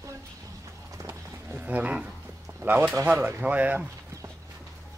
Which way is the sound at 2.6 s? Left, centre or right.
Centre.